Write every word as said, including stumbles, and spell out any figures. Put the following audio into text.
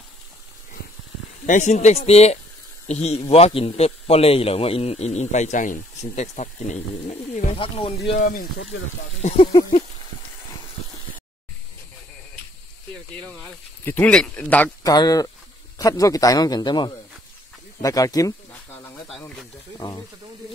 ไอ้ syntax ที่ฮีวักินเปปเลเหรอมาอินอินอินไปจางอิน syntax ทักกินไอ้ไม่ดีไหม ทักโนนเดียมินชดเดียว กิตุงเด็กดักการคัดโจกิตายน้องกันแต่มั้งดักการกิม ดักการลังไว้ตายนนกัน อ๋อ.